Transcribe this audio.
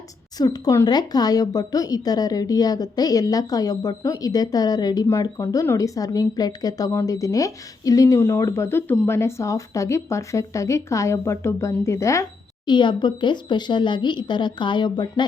ಸುಟ್ಕೊಂಡ್ರೆ ಕಾಯೊಬ್ಬಟ್ಟು ಈ ಥರ ರೆಡಿ ಆಗುತ್ತೆ. ಎಲ್ಲ ಕಾಯೊಬ್ಬಟ್ಟು ಇದೇ ಥರ ರೆಡಿ ಮಾಡಿಕೊಂಡು ನೋಡಿ, ಸರ್ವಿಂಗ್ ಪ್ಲೇಟ್ಗೆ ತೊಗೊಂಡಿದ್ದೀನಿ. ಇಲ್ಲಿ ನೀವು ನೋಡ್ಬೋದು, ತುಂಬಾ ಸಾಫ್ಟಾಗಿ ಪರ್ಫೆಕ್ಟಾಗಿ ಕಾಯೊಬ್ಬಟ್ಟು ಬಂದಿದೆ. ಈ ಹಬ್ಬಕ್ಕೆ ಸ್ಪೆಷಲಾಗಿ ಈ ಥರ ಕಾಯೊಬ್ಬಟ್ಟನ್ನ.